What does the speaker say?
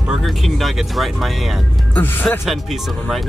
Burger King nuggets right in my hand. 10 piece of them right